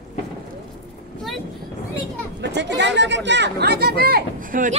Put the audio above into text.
बच्चे के जान लोगे क्या? आ जा बे।